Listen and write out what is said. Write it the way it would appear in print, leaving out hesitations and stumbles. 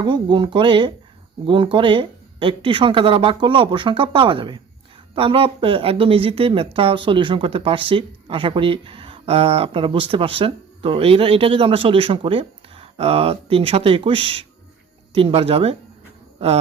গুণ করে একটি সংখ্যা দ্বারা ভাগ করলে অপর সংখ্যা পাওয়া যাবে। তো আমরা একদম ইজিতে ম্যাথটা সলিউশন করতে পারছি, আশা করি আপনারা বুঝতে পারছেন। তো এটা যদি আমরা সলিউশন করি, 3 7 21, তিনবার যাবে।